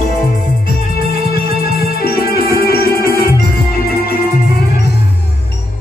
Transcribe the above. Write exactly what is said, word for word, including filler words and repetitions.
(no speech)